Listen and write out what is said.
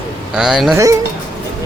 હા, નથી.